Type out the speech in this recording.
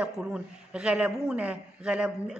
يقولون غلبونا.